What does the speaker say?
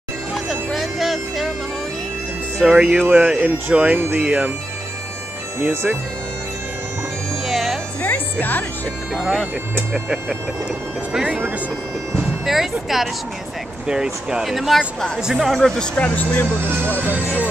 Who was it, Brenda, Sarah Mahoney? So are you enjoying the music? Yes. It's very Scottish at the moment. It's very Ferguson. Very Scottish music. Very Scottish. In the Marktplatz. It's in honor of the Scottish Leonberger Club, I'm sure.